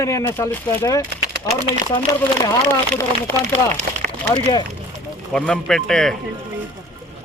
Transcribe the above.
ಸಲ್ಲಿಸ್ತಾ ಇದ್ದೇವೆ. ಅವ್ರನ್ನ ಈ ಸಂದರ್ಭದಲ್ಲಿ ಹಾರ ಹಾಕುವುದರ ಮುಖಾಂತರ ಅವರಿಗೆ ಪೊನ್ನಂಪೇಟೆ.